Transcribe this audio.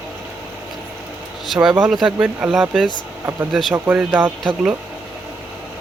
সবাই ভালো থাকবেন, আল্লাহ হাফেজ। আপনাদের সকলের দাওয়াত থাকলো।